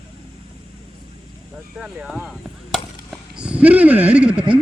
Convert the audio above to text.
சிறுமலை அடிக்கப்பட்ட பந்து.